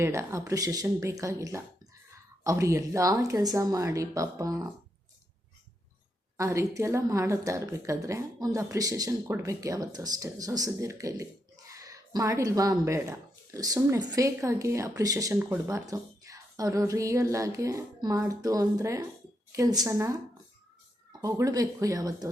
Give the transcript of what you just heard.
ಬೇಡ, ಅಪ್ರಿಷಿಯೇಷನ್ ಬೇಕಾಗಿಲ್ಲ. ಅವರು ಎಲ್ಲ ಕೆಲಸ ಮಾಡಿ ಪಾಪ ಆ ರೀತಿಯೆಲ್ಲ ಮಾಡುತ್ತಾ ಇರಬೇಕಾದ್ರೆ ಒಂದು ಅಪ್ರಿಷಿಯೇಷನ್ ಕೊಡಬೇಕು ಯಾವತ್ತೂ ಅಷ್ಟೇ. ಸೊಸೆದಿರ ಕೈಲಿ ಮಾಡಿಲ್ವಾ ಬೇಡ, ಸುಮ್ಮನೆ ಫೇಕಾಗಿ ಅಪ್ರಿಷಿಯೇಷನ್ ಕೊಡಬಾರ್ದು. ಅವರು ರಿಯಲ್ಲಾಗಿ ಮಾಡ್ತು ಅಂದರೆ ಕೆಲಸನ ಹೊಗಳಬೇಕು ಯಾವತ್ತೂ.